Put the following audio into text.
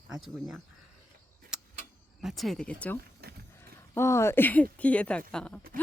아주 그냥 맞춰야 되겠죠? 뒤에다가.